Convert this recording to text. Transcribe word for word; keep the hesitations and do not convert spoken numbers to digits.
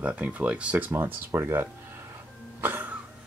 That thing for like six months, I swear to God.